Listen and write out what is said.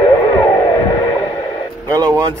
Hello, 1,